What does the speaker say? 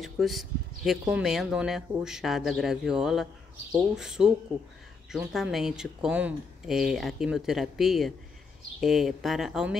Médicos recomendam, né, o chá da graviola ou o suco juntamente com a quimioterapia para aumentar.